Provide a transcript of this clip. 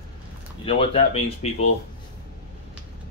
You know what that means, people.